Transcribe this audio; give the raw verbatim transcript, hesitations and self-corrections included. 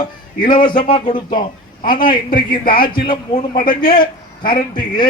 இலவசமா கொடுத்தோம். ஆனா இன்றைக்கு இந்த ஆட்சியில மூணு மடங்கு கரண்ட்.